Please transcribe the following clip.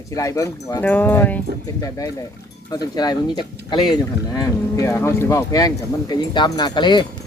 สิไล่เบิ่งว่า โดย มันเป็นแบบใดแหละเฮาจังสิไล่มันมีจักกะเลอยู่หั่นนะเพื่อเฮาสิเว้าแพงก็มันก็ยิงตามหน้ากะเล